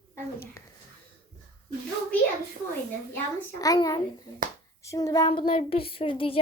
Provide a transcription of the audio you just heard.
Bu bir yarışma oyunu. Yanlış yapmak Aynen. Şimdi ben bunları bir sürü diyeceğim.